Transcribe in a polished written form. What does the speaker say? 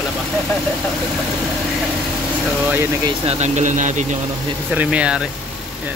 Wala pa. So ayun na guys, natanggalan natin yung ano, si Sir Mayari.